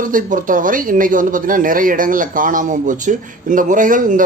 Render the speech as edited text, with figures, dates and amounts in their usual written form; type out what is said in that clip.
பொறுத்தவரை இன்றைக்கி வந்து பார்த்திங்கன்னா நிறைய இடங்களில் காணாமல் போச்சு. இந்த முறைகள் இந்த.